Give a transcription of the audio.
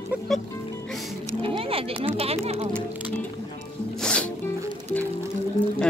Ano na, di nung kaan na oh.